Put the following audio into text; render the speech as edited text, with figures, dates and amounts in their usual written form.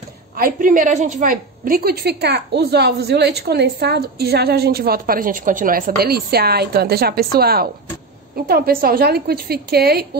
Aí primeiro a gente vai liquidificar os ovos e o leite condensado e já já a gente volta para a gente continuar essa delícia. Então até já, pessoal. Então, pessoal, já liquidifiquei.